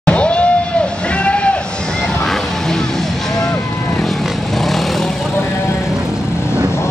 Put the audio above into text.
Oh, finish!